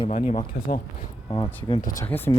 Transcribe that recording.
많이 막혀서 지금 도착했습니다.